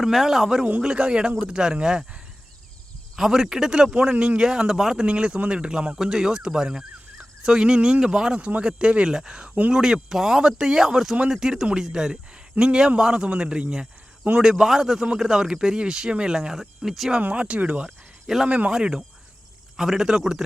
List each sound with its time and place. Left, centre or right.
0.0 s speech: centre
0.4 s speech: centre
4.1 s speech: right
4.4 s speech: centre
6.0 s speech: centre
17.3 s speech: right
17.8 s cricket: centre
18.4 s speech: right
18.7 s speech: centre